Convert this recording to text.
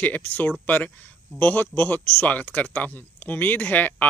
के एपिसोड पर बहुत बहुत स्वागत करता हूं। उम्मीद है।